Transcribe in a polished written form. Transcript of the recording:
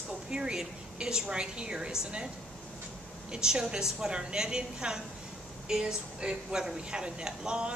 Period is right here, isn't it? It showed us what our net income is, whether we had a net loss.